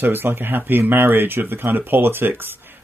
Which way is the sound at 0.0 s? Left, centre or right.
Right.